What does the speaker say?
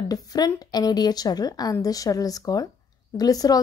Different NADH shuttle, and this shuttle is called glycerol.